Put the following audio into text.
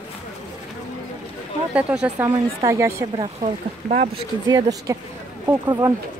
Вот это уже самая настоящая барахолка. Бабушки, дедушки, куклы вон.